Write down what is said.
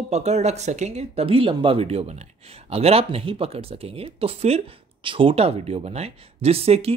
पकड़ रख सकेंगे तभी लंबा वीडियो बनाएं। अगर आप नहीं पकड़ सकेंगे तो फिर छोटा वीडियो बनाएं जिससे कि